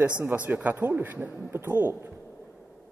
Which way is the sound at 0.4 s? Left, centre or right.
Right.